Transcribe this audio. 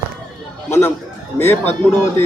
మనం మే 13వ.